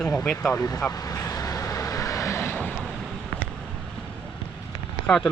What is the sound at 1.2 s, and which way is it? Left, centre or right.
Vehicle, left.